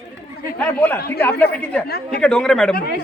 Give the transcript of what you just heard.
नाही, बोला. ठीक आहे, आपल्यापैकीच आहे. ठीक आहे, डोंगरे मॅडम.